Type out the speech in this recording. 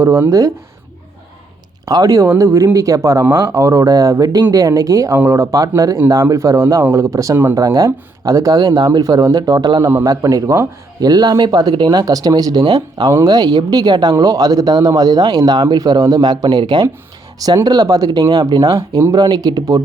அவர் வந்து ஆடியோ வந்து விரும்பி கேட்பாராமா. அவரோட வெட்டிங் டே அன்னைக்கு அவங்களோட பார்ட்னர் இந்த ஆம்பிள்ஃபேர் வந்து அவங்களுக்கு ப்ரெசென்ட் பண்ணுறாங்க. அதுக்காக இந்த ஆம்பிள்ஃபேர் வந்து டோட்டலாக நம்ம மேக் பண்ணியிருக்கோம். எல்லாமே பார்த்துக்கிட்டிங்கன்னா கஸ்டமைஸ்டுங்க. அவங்க எப்படி கேட்டாங்களோ அதுக்கு தகுந்த மாதிரி தான் இந்த ஆம்பிள்ஃபேரை வந்து மேக் பண்ணியிருக்கேன். சென்டரில் பார்த்துக்கிட்டிங்க அப்படின்னா இம்ப்ரானிக் கிட் போட்டு.